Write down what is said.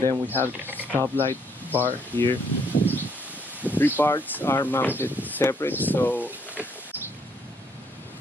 Then we have the stoplight bar here. Three parts are mounted separate, so.